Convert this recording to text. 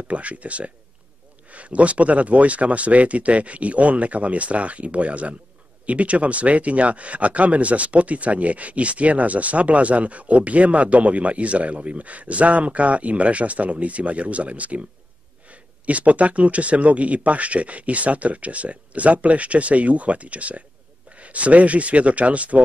Plašite se. Gospoda nad vojskama svetite i on neka vam je strah i bojazan. I bit će vam svetinja, a kamen za spoticanje i stijena za sablazan objema domovima Izraelovim, zamka i mreža stanovnicima Jeruzalemskim. Ispotaknut će se mnogi i pašće i satrće se, zaplešće se i uhvatit će se. Sveži svjedočanstvo.